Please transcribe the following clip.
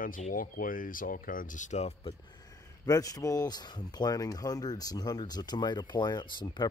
Kinds of walkways, all kinds of stuff. But vegetables, I'm planting hundreds and hundreds of tomato plants and